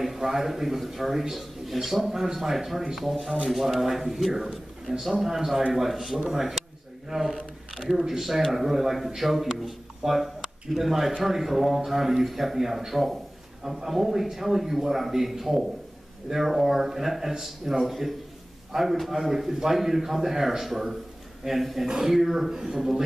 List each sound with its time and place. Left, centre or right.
0.0 s a man's voice: centre
2.0 s a man's voice: centre
7.7 s a sound: centre
8.0 s a man's voice: centre
21.8 s speech: centre
22.1 s speech: centre